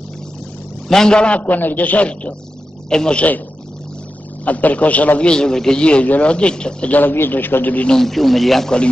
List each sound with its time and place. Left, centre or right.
0.8 s a man's voice: centre; by 1.6 s left
1.6 s a man's voice: left
2.9 s a man's voice: centre
3.2 s a man's voice: left
4.5 s a man's voice: left
5.2 s a man's voice: centre
5.8 s a man's voice: left
6.9 s a man's voice: left
7.9 s a man's voice: centre
8.6 s a man's voice: left